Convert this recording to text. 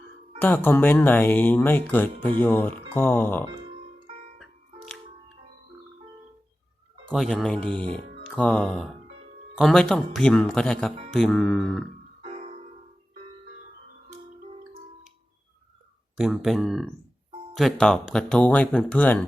ถ้าคอมเมนต์ไหนไม่เกิดประโยชน์ก็ยังไงดีก็ไม่ต้องพิมพ์ก็ได้ครับพิมพ์ เป็น ช่วยตอบกระทู้ให้เพื่อนๆ